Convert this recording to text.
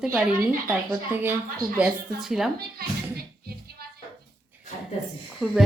পারিনি, তারপর থেকে খুব ব্যস্ত ছিলাম, খুব।